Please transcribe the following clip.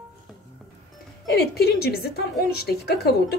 Evet, pirincimizi tam 13 dakika kavurduk.